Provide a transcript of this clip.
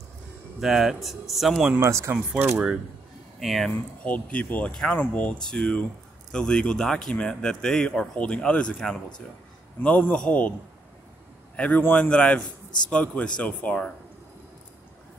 That someone must come forward and hold people accountable to the legal document that they are holding others accountable to. And lo and behold, everyone that I've spoke with so far